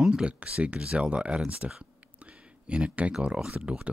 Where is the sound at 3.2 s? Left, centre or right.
Centre.